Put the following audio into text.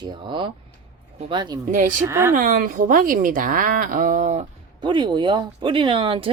호박입니다. 네, 10번은 호박입니다. 뿌리고요. 뿌리는.